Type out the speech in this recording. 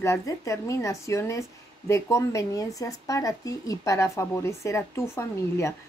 Las determinaciones de conveniencias para ti y para favorecer a tu familia.